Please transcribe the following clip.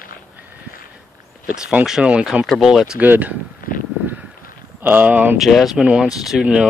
If it's functional and comfortable, that's good. Jasmine wants to know,